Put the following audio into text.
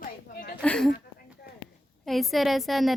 हैसर असा.